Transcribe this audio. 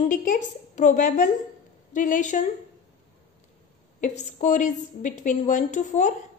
Indicates probable relation. If score is between 1 to 4,